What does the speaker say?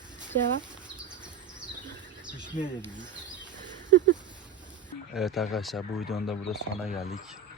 Cevap? Düşmeyebilir. Evet arkadaşlar, bu videonun da burada sonuna geldik.